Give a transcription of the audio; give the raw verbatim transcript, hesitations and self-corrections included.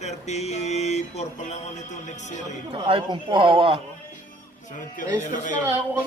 thirty-four pa lang ako nito next year eh. Ay, pumpuhawa. Sunod kami nila kayo. Stress na ako kasi.